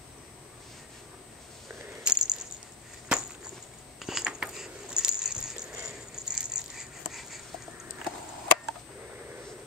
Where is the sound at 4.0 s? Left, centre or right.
Centre.